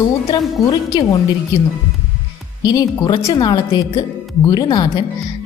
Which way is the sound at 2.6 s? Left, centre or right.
Centre.